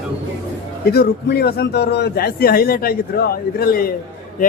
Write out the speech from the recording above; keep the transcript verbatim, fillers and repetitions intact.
ಇದು ರುಕ್ಮಿಣಿ ವಸಂತ್ ಅವರು ಜಾಸ್ತಿ ಹೈಲೈಟ್ ಆಗಿದ್ರು ಇದರಲ್ಲಿ.